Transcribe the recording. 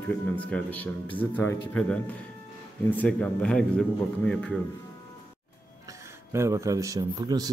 Etmeniz kardeşlerim. Bizi takip eden Instagram'da herkese bu bakımı yapıyorum. Merhaba kardeşlerim. Bugün